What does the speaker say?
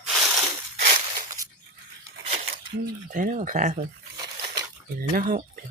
ใส่เนาะขาเพิ่น เห็นแล้วเนาะ